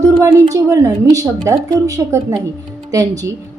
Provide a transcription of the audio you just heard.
मधुरवाणींचे वर्णन मी शब्दात करू शकत नाही. त्यांची.